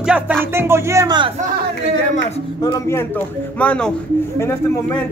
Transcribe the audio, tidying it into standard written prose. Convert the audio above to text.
Ya hasta ni tengo yemas. Yemas, no lo miento. Mano, en este momento.